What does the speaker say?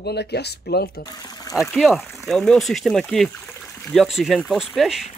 Jogando aqui as plantas. Aqui, ó, é o meu sistema aqui de oxigênio para os peixes.